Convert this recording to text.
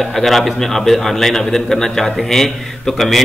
अगर आप इसमें ऑनलाइन आवेदन करना चाहते हैं तो कमेंट।